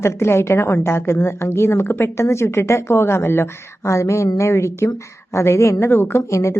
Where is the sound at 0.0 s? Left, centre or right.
Left.